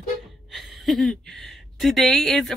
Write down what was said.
Today is